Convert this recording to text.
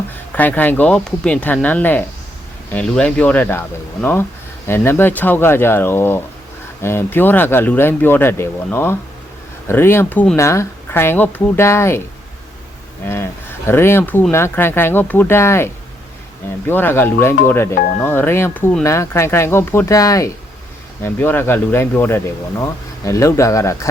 ใครๆก็พูดเป็นทั้งนั้นแหละ လူတိုင်းပြောတတ်တာပဲပေါ့နော်။နံပါတ်6ကကြတော့ပြောတာကလူတိုင်းပြောတတ်တယ်ပေါ့နော်။เรื่องพูดนะใครก็พูดได้ เรื่องพูดนะใครๆก็พูดได้ ပြောတာကလူတိုင်းပြောတတ်တယ်ပေါ့နော်။เรื่องพูดนะใครๆก็พูดได้ ပြောတာကလူတိုင်းပြောတတ်တယ်ပေါ့နော်။လုပ်တာကခက်။